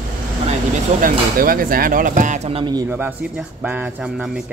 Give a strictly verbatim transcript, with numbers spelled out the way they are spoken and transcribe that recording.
Con này thì bên shop đang gửi tới bác cái giá đó là ba trăm năm mươi nghìn và bao ship nhá, ba trăm năm mươi k.